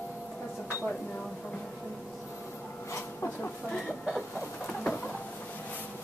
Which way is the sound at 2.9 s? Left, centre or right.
Left.